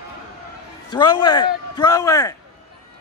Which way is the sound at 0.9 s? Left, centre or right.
Centre.